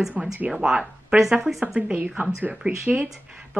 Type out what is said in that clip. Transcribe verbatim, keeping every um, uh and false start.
Going to be a lot, but it's definitely something that you come to appreciate. The